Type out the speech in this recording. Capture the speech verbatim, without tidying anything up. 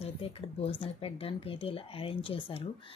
అయితే ఇక్కడ భోజనాలు పెట్టడానికి అయితే ఇలా అరేంజ్ చేశారు.